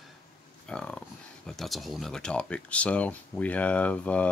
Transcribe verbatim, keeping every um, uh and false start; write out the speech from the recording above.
Um, but that's a whole nother topic. So we have uh,